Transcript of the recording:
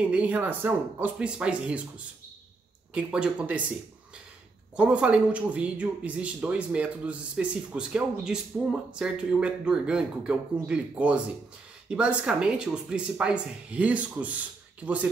Entender em relação aos principais riscos. O que pode acontecer? Como eu falei no último vídeo, existe dois métodos específicos, que é o de espuma, certo? E o método orgânico, que é o com glicose. E basicamente, os principais riscos que você